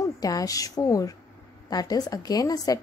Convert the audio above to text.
dash 4. That is again a set.